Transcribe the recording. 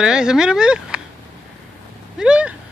Mira, mira. Mira.